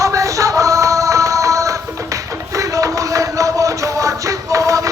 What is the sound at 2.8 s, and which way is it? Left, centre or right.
Music, right.